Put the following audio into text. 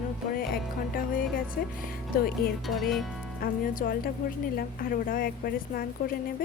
পরে 1 ঘন্টা হয়ে গেছে। তো এরপরে আমিও জলটা ভরে নিলাম, আর ওরাও একবারে স্নান করে নেবে।